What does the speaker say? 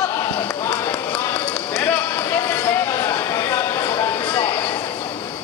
Stand up.